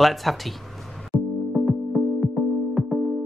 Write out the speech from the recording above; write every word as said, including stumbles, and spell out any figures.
Let's have tea.